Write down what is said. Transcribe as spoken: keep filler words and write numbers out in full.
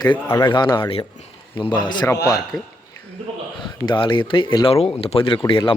அழகான ஆலயம், ரொம்ப சிறப்பாக இருக்குது. இந்த ஆலயத்தை எல்லோரும் இந்த பகுதியில் இருக்கக்கூடிய எல்லா.